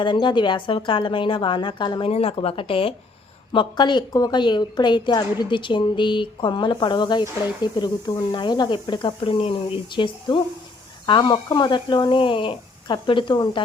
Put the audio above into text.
కదండి, అది వేసవికాలమైన వానాకాలమైన నాకు ఒకటే. మొక్కలు ఎక్కువగా ఎప్పుడైతే అభివృద్ధి చెంది కొమ్మలు పొడవుగా ఎప్పుడైతే పెరుగుతూ ఉన్నాయో నాకు ఎప్పటికప్పుడు నేను ఇది చేస్తూ ఆ మొక్క మొదట్లోనే కప్పెడుతూ ఉంటాను.